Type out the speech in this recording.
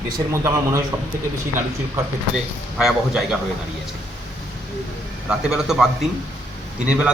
দেশের মধ্যে আমার মনে হয় সব থেকে বেশি নারী সুরক্ষার ক্ষেত্রে ভয়াবহ জায়গা হয়ে দাঁড়িয়েছে। রাতের বেলা তো বাদ দিন, দিনের বেলা।